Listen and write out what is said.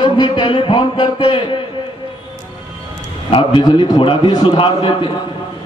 भी टेलीफोन करते, अब बिजली थोड़ा भी सुधार देते।